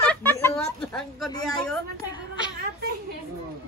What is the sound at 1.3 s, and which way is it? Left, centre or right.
Speech, centre.